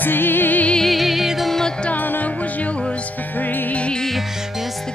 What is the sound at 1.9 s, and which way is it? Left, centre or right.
Music, left.